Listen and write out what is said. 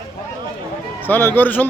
চলেন গরু সুন্দর।